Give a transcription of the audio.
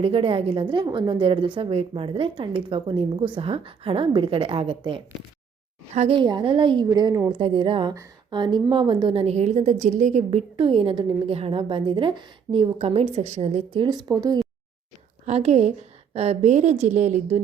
ಬಿಡುಗಡೆ ಆಗಿಲ್ಲ ಅಂದರೆ ಒಂದೊಂದು 2 ದಿವಸ ವೆಯ್ಟ್ ಮಾಡಿದ್ರೆ ಖಂಡಿತವಾಗೂ ನಿಮಗೂ ಸಹ ಹಣ ಬಿಡುಗಡೆ ಆಗುತ್ತೆ. ಹಾಗೆ ಯಾರೆಲ್ಲ ಈ ವಿಡಿಯೋ ನೋಡ್ತಾ ಇದ್ದೀರಾ, ನಿಮ್ಮ ಒಂದು ನಾನು ಹೇಳಿದಂಥ ಜಿಲ್ಲೆಗೆ ಬಿಟ್ಟು ಏನಾದರೂ ನಿಮಗೆ ಹಣ ಬಂದಿದ್ದರೆ ನೀವು ಕಮೆಂಟ್ ಸೆಕ್ಷನಲ್ಲಿ ತಿಳಿಸ್ಬೋದು. ಹಾಗೆ ಬೇರೆ ಜಿಲ್ಲೆಯಲ್ಲಿದ್ದು.